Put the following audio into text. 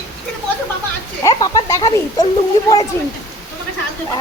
হ্যাঁ পাপা দেখাবি, তোর লুঙ্গি পরেছি।